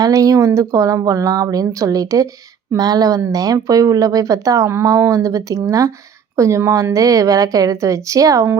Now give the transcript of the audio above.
மேலேயும் வந்து கோலம் போடலாம் அப்படின்னு சொல்லிட்டு மேலே வந்தேன். போய் உள்ளே போய் பார்த்தா அம்மாவும் வந்து பார்த்திங்கன்னா கொஞ்சமாக வந்து விளக்க எடுத்து வச்சு அவங்க.